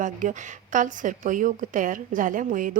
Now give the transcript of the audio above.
भाग्य कालसर्प योग तयार झाल्यामुळे.